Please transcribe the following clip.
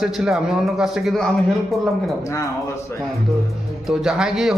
ছেলে, আমি অন্য কাস্টে, কিন্তু আমি হেল্প করলাম কিনা? হ্যাঁ, অবশ্যই। হ্যাঁ, তো ᱡᱟᱦᱟᱸᱭ ᱜᱮ।